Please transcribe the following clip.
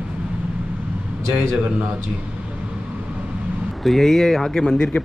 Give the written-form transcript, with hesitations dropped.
जय जगन्नाथ जी। तो यही है यहाँ के मंदिर के।